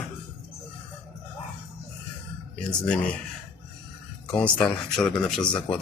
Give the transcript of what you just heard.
Między innymi Konstal przerobiony przez zakład.